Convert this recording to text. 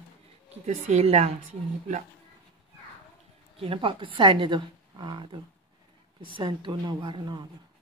Kita selang sini pula. Okey, nampak kesan dia tu. Ha, tu. Kesan tona warna tu.